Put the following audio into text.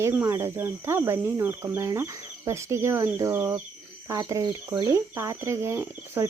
ಹೇಗೆ ಮಾಡೋದು ಅಂತ ಬನ್ನಿ ನೋಡ್ಕೊಂಬರೋಣ. ಫಸ್ಟಿಗೆ ಒಂದು ಪಾತ್ರೆ ಇಟ್ಕೊಳ್ಳಿ. ಪಾತ್ರೆಗೆ ಸ್ವಲ್ಪ.